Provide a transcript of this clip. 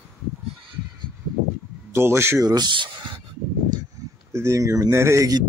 Dolaşıyoruz. Dediğim gibi nereye gittiğimizi